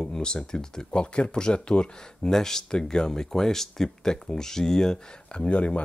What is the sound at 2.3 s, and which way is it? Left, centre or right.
Speech, centre.